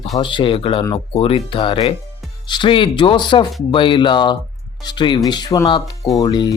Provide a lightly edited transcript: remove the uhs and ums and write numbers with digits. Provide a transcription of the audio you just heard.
ಶುಭಾಶಯಗಳನ್ನು ಕೋರಿದ್ದಾರೆ. Shri Joseph bylaw, Shri Vishwanath ಕೋಳಿ.